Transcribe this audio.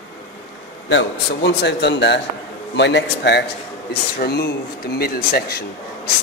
Now, so once I've done that, my next part is to remove the middle section.